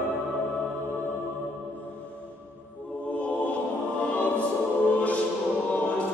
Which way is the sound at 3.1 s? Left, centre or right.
Left.